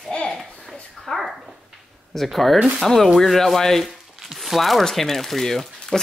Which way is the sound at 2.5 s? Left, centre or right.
Right.